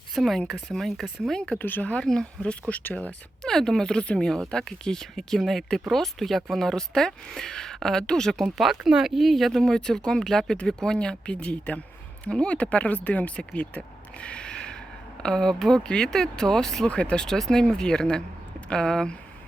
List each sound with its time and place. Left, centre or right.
0.1 s speech: centre
1.5 s speech: left
2.0 s speech: centre
3.4 s speech: centre
8.5 s speech: centre
9.6 s speech: centre
15.8 s speech: centre
16.9 s speech: left